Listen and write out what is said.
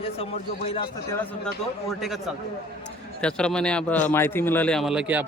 समोर जो बैल असतो त्याला सुद्धा तो ओव्हरटेकच चालतो. त्याचप्रमाणे माहिती मिळाली आम्हाला की.